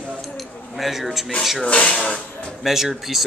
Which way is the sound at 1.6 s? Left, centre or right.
Left.